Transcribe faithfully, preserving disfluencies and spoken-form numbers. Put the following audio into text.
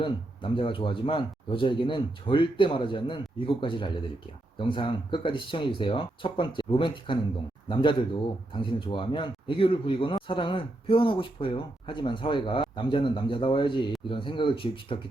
남자가 좋아하지만 여자에게는 절대 말하지 않는 일곱 가지를 알려드릴게요. 영상 끝까지 시청해주세요. 첫 번째, 로맨틱한 행동. 남자들도 당신을 좋아하면 애교를 부리거나 사랑을 표현하고 싶어요. 하지만 사회가 남자는 남자다워야지 이런 생각을 주입시켰기